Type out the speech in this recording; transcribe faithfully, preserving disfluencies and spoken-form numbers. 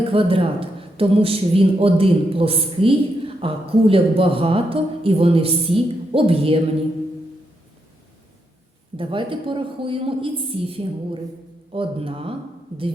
Квадрат, тому що він один плоский, а кульок багато і вони всі об'ємні. Давайте порахуємо і ці фігури. Одна, дві.